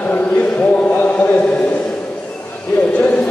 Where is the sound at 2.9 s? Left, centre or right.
Centre.